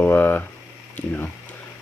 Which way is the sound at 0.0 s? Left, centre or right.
Left.